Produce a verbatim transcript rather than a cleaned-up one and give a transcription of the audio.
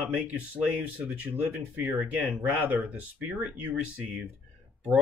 Make you slaves so that you live in fear again. Rather, the Spirit you received brought